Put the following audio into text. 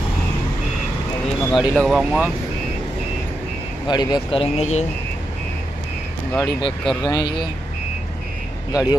अभी मैं गाड़ी लगवाऊंगा, गाड़ी बैक करेंगे, ये गाड़ी बैक कर रहे हैं, ये गाड़ी।